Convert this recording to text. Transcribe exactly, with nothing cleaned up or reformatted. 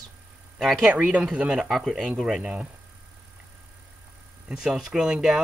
Now, I can't read them because I'm at an awkward angle right now. And so I'm scrolling down.